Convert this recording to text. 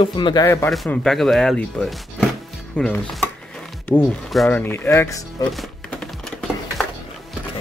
From the guy I bought it from the back of the alley, but who knows. Ooh, Groudon EX. Oh.